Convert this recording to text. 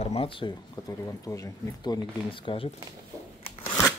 Информацию, которую вам тоже никто нигде не скажет.